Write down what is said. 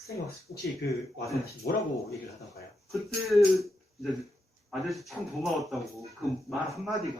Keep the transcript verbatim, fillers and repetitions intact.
선생님 혹시 그 와서 네. 다시 뭐라고 얘기를 하던가요? 그때 이제 아저씨 참 고마웠다고 그 말 한마디가.